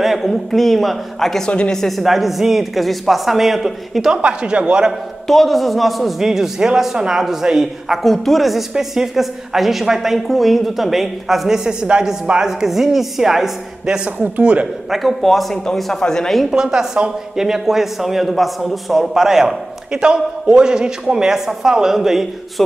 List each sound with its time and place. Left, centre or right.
0.0 s a woman's voice: centre
4.2 s speech: right
5.2 s a woman's voice: centre
8.0 s a woman's voice: centre
14.1 s speech: right
14.9 s a woman's voice: centre
16.3 s speech: centre